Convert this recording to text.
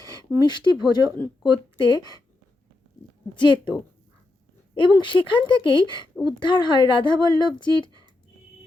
মিষ্টি ভোজন করতে যেত এবং সেখান থেকেই উদ্ধার হয় রাধাবল্লভজির।